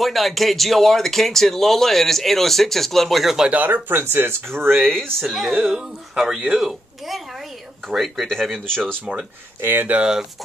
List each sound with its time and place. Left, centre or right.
0.0 s speech: centre
3.6 s speech: right
4.7 s speech: centre
6.6 s a sound: centre
7.9 s speech: centre
9.6 s speech: right